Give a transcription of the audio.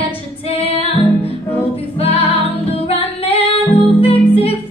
Get your tan. Hope you found the right man who'll fix it.